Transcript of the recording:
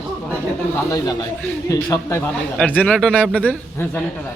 ভালোই জ্বালায়, এই সপ্তাহে ভালোই জ্বালায়। আর জেনারেটর নাই আপনাদের? হ্যাঁ, জেনারেটর।